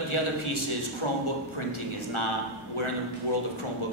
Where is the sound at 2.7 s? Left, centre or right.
Left.